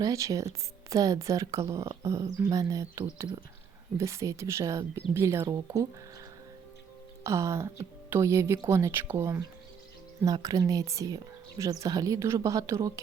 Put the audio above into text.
Речі, це дзеркало в мене тут висить вже біля року, а то є віконечко на криниці вже взагалі дуже багато років.